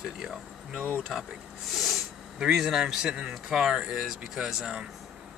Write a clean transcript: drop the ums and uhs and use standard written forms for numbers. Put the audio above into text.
Video. No topic. The reason I'm sitting in the car is because